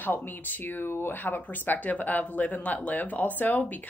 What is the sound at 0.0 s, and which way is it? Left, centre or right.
A woman's voice, left.